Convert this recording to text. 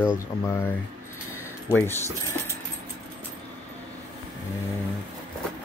On my waist. And